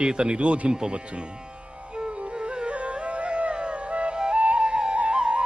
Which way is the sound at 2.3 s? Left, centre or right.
Right.